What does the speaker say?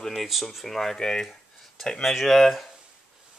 We need something like a tape measure.